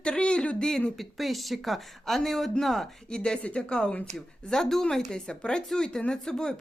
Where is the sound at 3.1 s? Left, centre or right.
Centre.